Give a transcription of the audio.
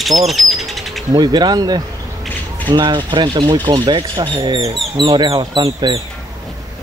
Toro muy grande, una frente muy convexa, una oreja bastante.